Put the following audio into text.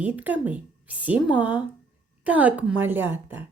Дітками всіма. Так, малята.